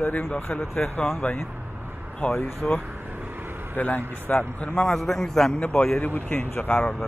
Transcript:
داریم داخل تهران و این پاییز رو دلانگیزتر می‌کنه. من از این زمین بایری بود که اینجا قرار داره.